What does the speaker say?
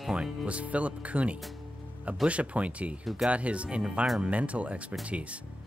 Point was Philip Cooney, a Bush appointee who got his environmental expertise